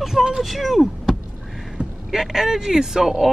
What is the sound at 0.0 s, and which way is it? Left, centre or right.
Vehicle, centre.